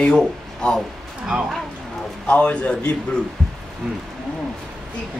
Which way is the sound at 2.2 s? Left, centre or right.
Left.